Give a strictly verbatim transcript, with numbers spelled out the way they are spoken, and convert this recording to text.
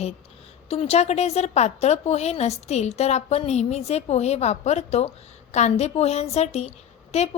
तुमच्याकडे जर पातळ पोहे नसतील तर आपण नेहमी जे पोहे वापरतो कांदे पोह्यांसाठी ते.